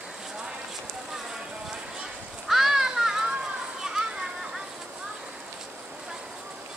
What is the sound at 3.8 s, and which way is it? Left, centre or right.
Children playing, centre.